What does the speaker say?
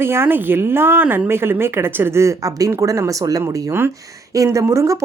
தேவையான எல்லா நன்மைகளுமே கிடைச்சிருது அப்படின்னு கூட நம்ம சொல்ல முடியும். இந்த முருங்கை.